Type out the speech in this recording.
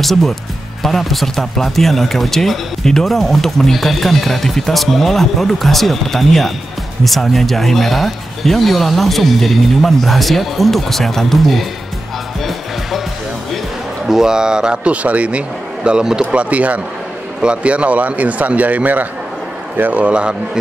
Tersebut, para peserta pelatihan OKOC didorong untuk meningkatkan kreativitas mengolah produk hasil pertanian, misalnya jahe merah yang diolah langsung menjadi minuman berkhasiat untuk kesehatan tubuh. 200 hari ini dalam bentuk pelatihan olahan instan jahe merah, ya, olahan.